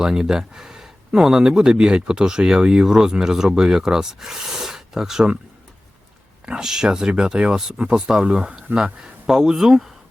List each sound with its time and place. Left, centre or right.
0.0 s speech: centre
6.4 s speech: centre